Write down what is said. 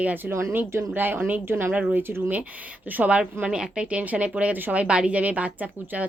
গেছিলো অনেকজন, প্রায় অনেকজন আমরা রয়েছি রুমে। তো সবার মানে একটাই টেনশানে পড়ে গেছে, সবাই বাড়ি যাবে, বাচ্চা পুচা।